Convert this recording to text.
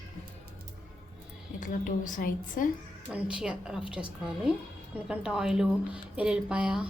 ఇట్లా two sides మంచిగా rough చేసుకోవాలి, ఎందుకంటే ఆయిల్, ఎల్లుల్లిపాయ.